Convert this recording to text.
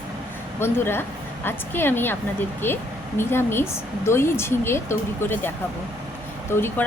বন্ধুরা, আজকে আমি আপনাদেরকে নিরামিষ দই ঝিঙে তৈরি করে দেখাবো। তৈরি করা।